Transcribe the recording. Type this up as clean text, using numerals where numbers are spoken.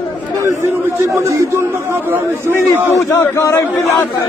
من يفوت هكا راهي بالعطا.